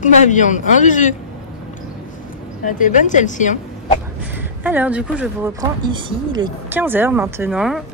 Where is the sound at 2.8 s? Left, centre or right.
Left.